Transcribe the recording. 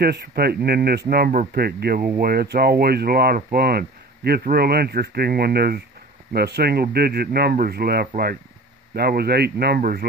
Participating in this number pick giveaway. It's always a lot of fun. It gets real interesting when there's the single digit numbers left, like that was 8 numbers.